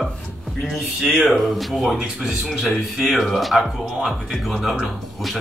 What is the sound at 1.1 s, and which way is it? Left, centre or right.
Speech, centre.